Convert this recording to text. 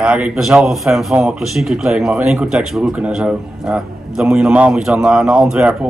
Ja, ik ben zelf een fan van wat klassieke kleding, maar van Incotex broeken en zo. Ja, dan moet je normaal dan naar Antwerpen